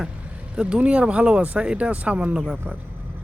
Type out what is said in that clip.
তো দুনিয়ার ভালোবাসা এটা সামান্য ব্যাপার।